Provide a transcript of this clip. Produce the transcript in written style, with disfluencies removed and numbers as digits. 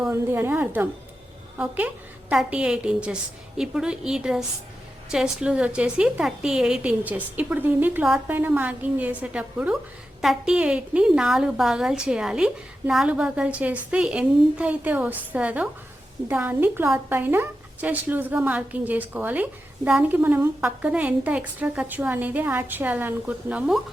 ఉంది అని అర్థం. Okay, 38 inches. ఇప్పుడు ఈ dress chest loose వచ్చేసి 38 ఇంచెస్. ఇప్పుడు దీన్ని క్లాత్ పైన మార్కింగ్ చేసేటప్పుడు 38ని 4 భాగాలు చేయాలి. 4 భాగాలు చేస్తే ఎంతైతే వస్తుందో దాన్ని క్లాత్ పైన చెస్ట్ లూజ్గా మార్కింగ్ చేసుకోవాలి. దానికి మనం పక్కన ఎంత ఎక్స్ట్రా ఖర్చు అనేది యాడ్ చేయాలనుకుంటున్నామో.